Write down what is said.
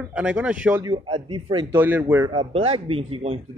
And I'm gonna show you a different toilet where a black bean he going to.